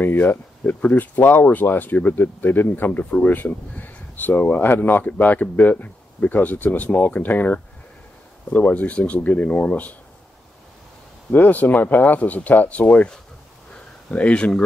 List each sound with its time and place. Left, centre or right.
0.0 s speech: left
11.3 s speech: left
14.1 s speech: centre